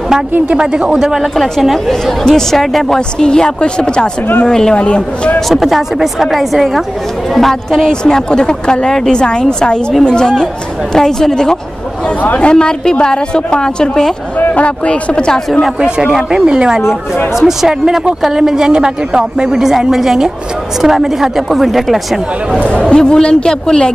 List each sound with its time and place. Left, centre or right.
0.5 s a woman's voice: centre
0.9 s a woman's voice: centre
3.2 s speech: centre
5.5 s speech: centre
8.0 s speech: centre
14.4 s speech: left
15.6 s a woman's voice: centre
17.4 s a woman's voice: centre
22.7 s speech: left